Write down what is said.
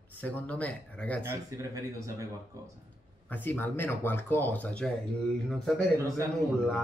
Secondo me, ragazzi, Avresti preferito sapere qualcosa. Ma sì, ma almeno qualcosa, cioè il non sapere proprio Non sa nulla.